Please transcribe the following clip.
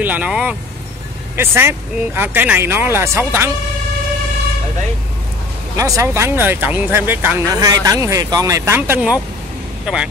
Là nó cái xác cái này nó là 6 tấn. Nó 6 tấn rồi cộng thêm cái cần nữa 2 tấn thì con này 8 tấn mốt các bạn.